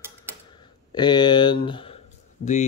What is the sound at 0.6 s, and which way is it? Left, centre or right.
Speech, centre.